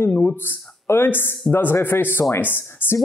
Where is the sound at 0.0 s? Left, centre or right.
Left.